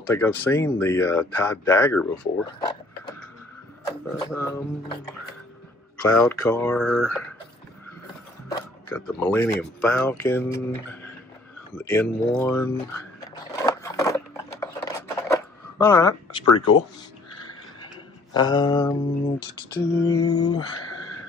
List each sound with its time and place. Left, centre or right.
0.1 s speech: centre
3.8 s speech: centre
6.0 s speech: centre
8.5 s speech: centre
11.9 s speech: centre
13.8 s scissors: centre
16.4 s speech: left
18.3 s speech: centre